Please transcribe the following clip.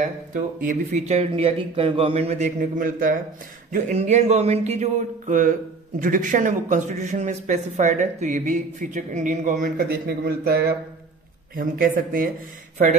है, तो ये भी फीचर इंडिया की गवर्नमेंट में देखने को मिलता है। जो इंडियन गवर्नमेंट की जो जुडिक्शन है वो कॉन्स्टिट्यूशन में स्पेसिफाइड है, तो ये भी feature Indian government का देखने को मिलता है। हम कह सकते हैं फेडरल।